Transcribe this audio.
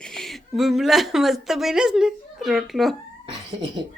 બુમલા મસ્ત બન્યા છે ને રોટલો.